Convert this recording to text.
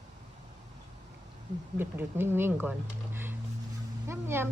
หยุดหยุดนิ่งๆก่อน ยำยำ